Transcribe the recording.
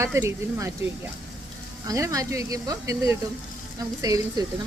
രീതിയിൽ മാറ്റി വയ്ക്കുക. അങ്ങനെ മാറ്റി വയ്ക്കുമ്പോൾ എന്ത് കിട്ടും? നമുക്ക് സേവിങ്സ് കിട്ടും.